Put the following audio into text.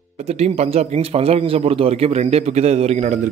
அடுத்த team Punjab Kings. Punjab கிங்ஸை பொறுத்த வரைக்கும் ரெண்டே பிக்கு தான் இது வரைக்கும் நடந்திருக்கு.